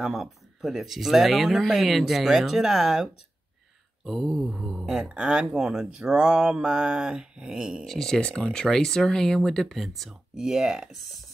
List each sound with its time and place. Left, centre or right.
0.0 s speech: centre
4.1 s speech: centre
7.8 s speech: centre
8.2 s speech: left
8.5 s speech: centre